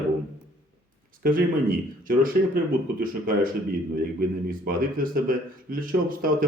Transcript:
Скажи мені, чи грошей прибутку ти шукаєш у бідну, якби не міг збагатити себе, для чого б став ти